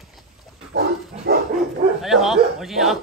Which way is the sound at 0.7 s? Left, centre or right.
Right.